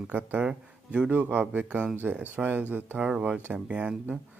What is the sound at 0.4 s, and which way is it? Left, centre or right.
Speech, right.